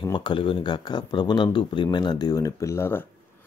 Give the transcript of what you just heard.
మహిమ కలుగును గాక. ప్రభునందు ప్రియమైన దేవుని పిల్లారా,